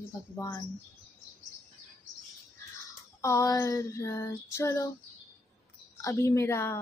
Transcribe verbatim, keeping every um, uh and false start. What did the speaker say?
भगवान। और चलो अभी मेरा।